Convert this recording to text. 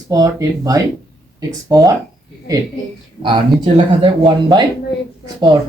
Power 8 by x power 8, আর নিচে লেখা যায় 1 by x power.